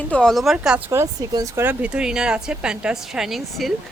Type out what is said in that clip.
কিন্তু all over কাজ করা, সিকোয়েন্স করা, ভিতর ইনার আছে, প্যান্টাস শাইনিং সিল্ক।